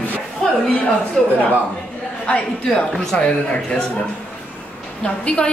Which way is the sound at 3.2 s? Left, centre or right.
Left.